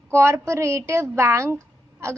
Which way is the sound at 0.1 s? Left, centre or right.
Right.